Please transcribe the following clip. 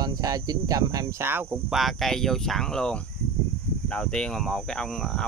Size 926 cũng 3 cây vô sẵn luôn. Đầu tiên là một cái ông.